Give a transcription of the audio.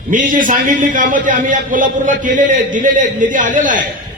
मी जी सांगितली कामं ते आम्ही या कोल्हापूरला केलेले आहेत, दिलेले आहेत, निधी आलेला आहे.